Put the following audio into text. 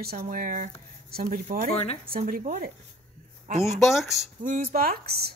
Somewhere. Somebody bought it. Corner. Somebody bought it. Blues box? Blues box.